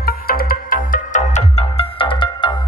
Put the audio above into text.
(no speech)